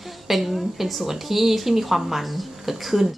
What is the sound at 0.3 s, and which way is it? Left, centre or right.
Speech, centre.